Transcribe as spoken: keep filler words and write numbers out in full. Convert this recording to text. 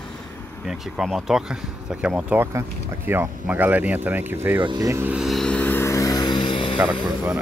Vim aqui com a motoca, tá aqui a motoca. Aqui, ó, uma galerinha também que veio aqui. O cara curvando.